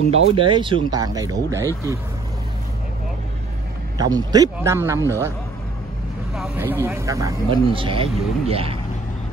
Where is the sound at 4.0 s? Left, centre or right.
Centre.